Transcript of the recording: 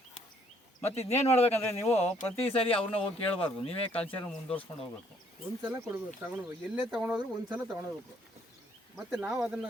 ಮತ್ತು ಇದನ್ನೇನು ಮಾಡ್ಬೇಕಂದ್ರೆ ನೀವು ಪ್ರತಿ ಸರಿ ಅವ್ರನ್ನ ಹೋಗಿ ಕೇಳಬಾರ್ದು, ನೀವೇ ಕಲ್ಚರ್ ಮುಂದುವರ್ಸ್ಕೊಂಡು ಹೋಗ್ಬೇಕು. ಒಂದ್ಸಲ ಕೊಡ್ಬೇಕು, ತಗೊಂಡೋಗ್ಬೇಕು. ಎಲ್ಲೇ ತಗೊಂಡೋದ್ರು ಒಂದ್ಸಲ ತಗೊಂಡೋಗ್ಬೇಕು. ಮತ್ತು ನಾವು ಅದನ್ನು.